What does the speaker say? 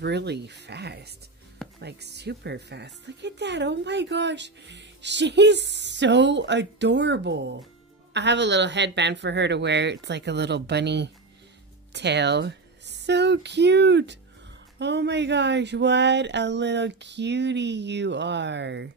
Really fast. Like super fast. Look at that. Oh my gosh. She's so adorable. I have a little headband for her to wear. It's like a little bunny tail. So cute. Oh my gosh, what a little cutie you are.